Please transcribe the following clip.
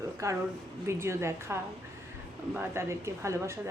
কারোর ভিডিও দেখা বা তাদেরকে ভালোবাসা।